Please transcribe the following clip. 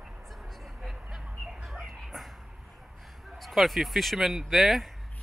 There's quite a few fishermen there.